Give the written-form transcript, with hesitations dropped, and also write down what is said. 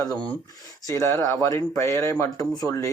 சிலர் அவரின் பெயரை மட்டும் சொல்லி.